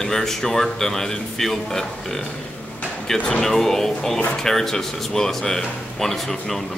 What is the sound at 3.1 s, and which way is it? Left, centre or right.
Speech, centre.